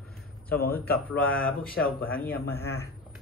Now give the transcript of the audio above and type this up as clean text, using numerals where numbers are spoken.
Cho một cái cặp loa bookshelf của hãng Yamaha.